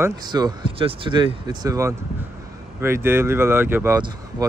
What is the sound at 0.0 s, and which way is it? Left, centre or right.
Speech, centre.